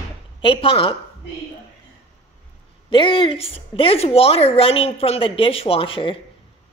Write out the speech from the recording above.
Hey, Pop. There's water running from the dishwasher.